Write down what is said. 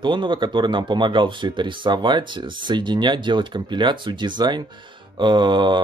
Антонова, который нам помогал все это рисовать, соединять, делать компиляцию, дизайн.